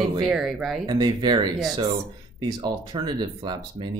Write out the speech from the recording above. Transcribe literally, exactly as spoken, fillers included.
They vary, right? And they vary. Yes. So these alternative flaps may